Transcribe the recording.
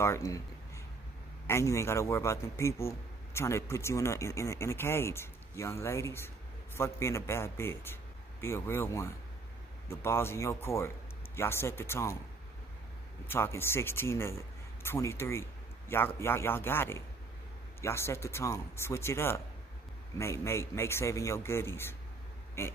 And you ain't gotta worry about them people trying to put you in a cage. Young ladies, fuck being a bad bitch. Be a real one. The ball's in your court. Y'all set the tone. I'm talking 16 to 23. Y'all got it. Y'all set the tone. Switch it up. Make saving your goodies.